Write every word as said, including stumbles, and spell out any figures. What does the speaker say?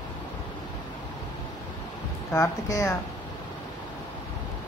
Karthikeya.